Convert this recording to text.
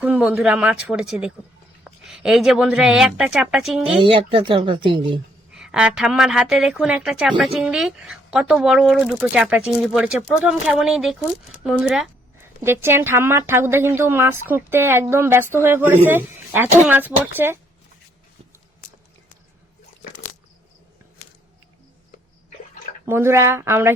দেখুন বন্ধুরা মাছ পড়েছে, দেখুন। এই যে বন্ধুরা, এই একটা চাপটা চিংড়ি, এই একটা চাপড়া চিংড়ি। আর ঠাম্মার হাতে দেখুন একটা চাপড়া চিংড়ি, কত বড় বড় দুটো চাপড়া চিংড়ি পড়েছে প্রথম কেমনই। দেখুন বন্ধুরা, দেখছেন ঠাম্মার ঠাকুরদা কিন্তু মাছ খুঁড়তে একদম ব্যস্ত হয়ে পড়েছে, এত মাছ পড়ছে। বন্ধুরা আমরা।